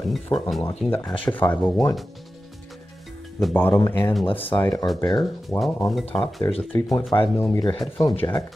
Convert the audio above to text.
For unlocking the Asha 501. The bottom and left side are bare, while on the top there's a 3.5mm headphone jack.